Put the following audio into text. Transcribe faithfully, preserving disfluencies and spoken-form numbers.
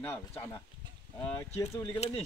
Na chana. Kia chu ligala ni.